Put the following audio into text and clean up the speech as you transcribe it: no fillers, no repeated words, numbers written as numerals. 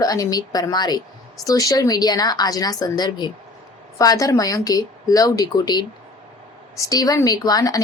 અને મિત પરમારે સોશિયલ મીડિયાના આજના સંદર્ભે, ફાધર મયંકે લવ ડિકોડેડ, સ્ટીવન મેકવાન અને